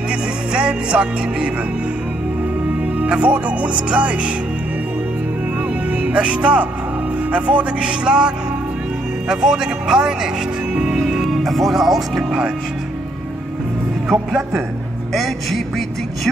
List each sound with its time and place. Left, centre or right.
0.5 s music: centre
3.0 s speech: right
6.0 s speech: right
9.3 s speech: centre
10.7 s music: centre
11.2 s speech: centre
15.1 s music: centre